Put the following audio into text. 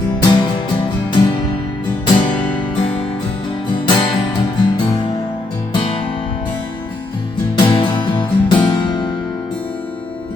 (no speech)